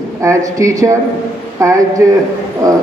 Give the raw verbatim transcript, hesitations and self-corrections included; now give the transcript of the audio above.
As teacher, as uh,